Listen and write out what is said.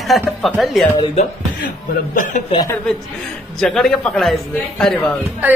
पकड़ लिया यार एकदम बराबर पैर में जकड़ के पकड़ा है इसने। अरे वाह, अरे।